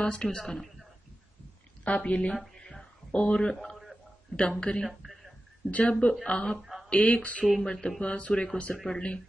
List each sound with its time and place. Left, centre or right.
0.0 s speech: left
1.9 s speech: left
6.9 s a sound: left
7.2 s speech: left
7.6 s speech: left
8.7 s speech: centre